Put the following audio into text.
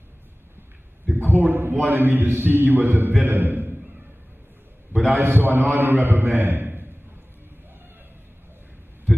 The court wanted me to see you as a villain, but I saw an honorable man. To